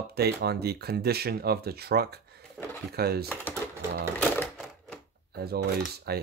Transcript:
Update on the condition of the truck, because as always, I